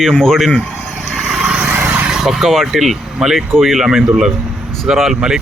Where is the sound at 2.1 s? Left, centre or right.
Centre.